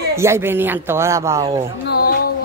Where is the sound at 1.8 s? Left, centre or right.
Left.